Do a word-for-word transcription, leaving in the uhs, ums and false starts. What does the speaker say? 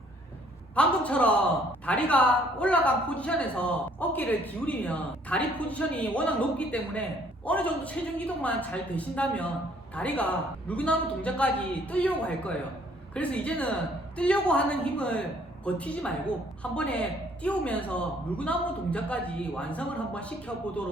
방금처럼 다리가 올라간 포지션에서 어깨를 기울이면 다리 포지션이 워낙 높기 때문에 어느 정도 체중 이동만 잘 되신다면 다리가 물구나무 동작까지 뜨려고 할 거예요. 그래서 이제는 뜨려고 하는 힘을 버티지 말고 한 번에 띄우면서 물구나무 동작까지 완성을 한번 시켜보도록.